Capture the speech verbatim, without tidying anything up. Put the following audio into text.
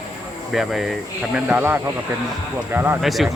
แบบไอ้คันแมนดาราเขาก็เป็นพวกดาราแสดง